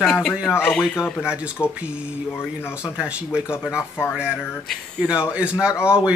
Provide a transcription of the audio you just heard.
Sometimes, you know, I wake up and I just go pee, or, you know, sometimes she wake up and I fart at her. You know, it's not always.